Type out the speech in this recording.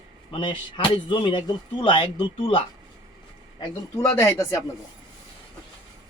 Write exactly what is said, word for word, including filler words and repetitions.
মানে শাড়ির জমিন একদম তুলা, একদম তুলা, একদম তুলা দেখাইতাছি আপনাকে।